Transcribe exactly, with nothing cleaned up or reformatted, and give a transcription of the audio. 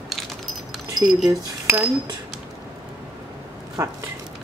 To this front part.